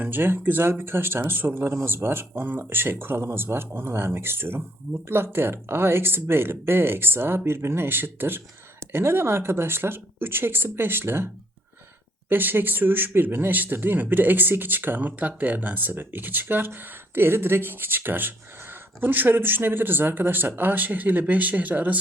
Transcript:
Önce güzel birkaç tane sorularımız var. Kuralımız var. Onu vermek istiyorum. Mutlak değer a eksi b ile b eksi a birbirine eşittir. Neden arkadaşlar? 3 eksi 5 ile 5 eksi 3 birbirine eşittir değil mi? Biri eksi 2 çıkar mutlak değerden sebep 2 çıkar. Diğeri direkt 2 çıkar. Bunu şöyle düşünebiliriz arkadaşlar. A şehri ile B şehri arası.